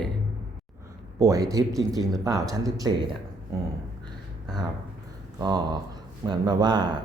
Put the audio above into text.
ป่วยทิพย์จริง ๆ หรือเปล่าชั้น 14เนี่ย นะครับ ก็เหมือนแบบว่า